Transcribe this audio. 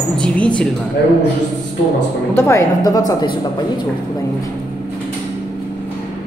Удивительно. Я его уже 100 раз поменял. Ну давай, на 20 сюда поедь вот куда-нибудь.